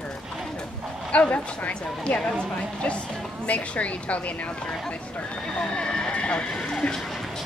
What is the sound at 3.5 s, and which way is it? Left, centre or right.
Speech, left.